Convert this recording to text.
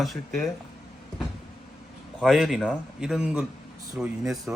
하실 때 과열이나 이런 것으로 인해서.